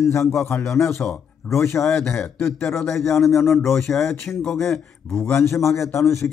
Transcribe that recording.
인상과 관련해서 러시아에 대해 뜻대로 되지 않으면 러시아의 침공에 무관심하겠다는 식의.